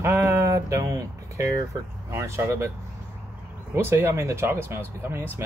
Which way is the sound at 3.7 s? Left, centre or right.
Right.